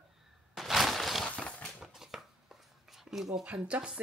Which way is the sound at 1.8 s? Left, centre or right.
Centre.